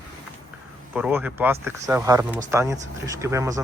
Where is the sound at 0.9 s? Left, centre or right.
Centre.